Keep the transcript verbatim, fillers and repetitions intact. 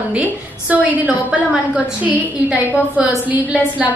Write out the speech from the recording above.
ఉంది. సో ఇది లోపల మనకి వచ్చి ఈ type of sleeveless లాగా.